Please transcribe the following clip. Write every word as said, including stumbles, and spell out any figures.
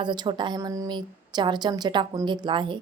माझा छोटा आहे म्हणून मी चार चमचे टाकून घेतला आहे.